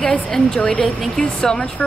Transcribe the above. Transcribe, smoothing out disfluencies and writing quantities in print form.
You guys enjoyed it. Thank you so much for